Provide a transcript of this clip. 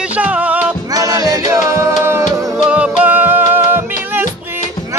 Jean. Nga naleli yo. Bobo mille esprit. Nga.